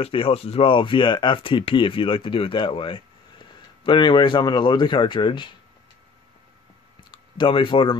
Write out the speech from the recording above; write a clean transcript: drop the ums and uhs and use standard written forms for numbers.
USB host as well via FTP if you'd like to do it that way. But anyways, I'm going to load the cartridge. Dummy folder.